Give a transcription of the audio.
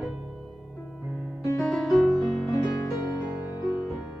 (no speech)